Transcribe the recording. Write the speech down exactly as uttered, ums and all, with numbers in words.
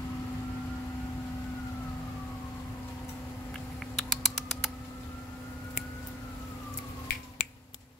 (no speech)